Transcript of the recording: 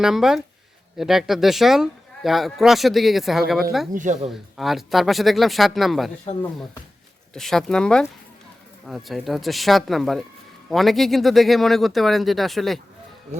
Number, এটা একটা দেশাল, ক্রসের দিকে গেছে হালকা পাতলা। মিশা তবে। আর তার পাশে দেখলাম 7 নাম্বার। এটা 7 নম্বর। এটা 7 নাম্বার। আচ্ছা, এটা হচ্ছে 7 নাম্বার। অনেকেই কিন্তু দেখে মনে করতে পারেন যে এটা আসলে